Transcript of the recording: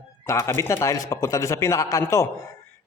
Nakakabit na tiles papunta doon sa pinakakanto.